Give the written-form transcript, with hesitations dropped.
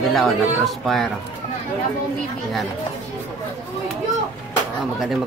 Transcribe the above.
Kabila, oh, nag-crossfire. Ayan. Oh, magaling.